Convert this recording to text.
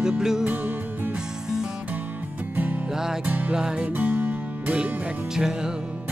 The blues, like blind Willie McTell.